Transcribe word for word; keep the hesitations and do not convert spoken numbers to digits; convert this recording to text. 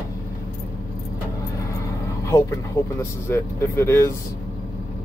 Hoping, hoping this is it. If it is,